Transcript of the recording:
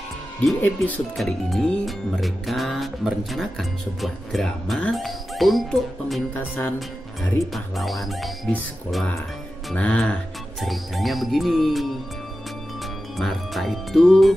Di episode kali ini mereka merencanakan sebuah drama untuk pementasan Hari Pahlawan di sekolah. Nah, ceritanya begini. Marta itu